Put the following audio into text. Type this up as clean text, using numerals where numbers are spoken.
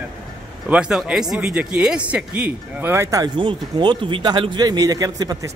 Bastão, esse vídeo aqui, esse aqui vai estar junto com outro vídeo da Hilux vermelha, aquela que você